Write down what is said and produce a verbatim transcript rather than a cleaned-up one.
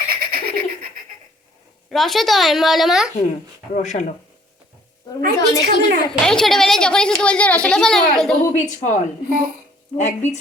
রসও তো হয় বলো মা। হুম, রসালো। আমি ছোটবেলায় যখনই শুধু বলতো রসালো ফল, আমি বলতাম বহু বীজ ফল, এক বীজ।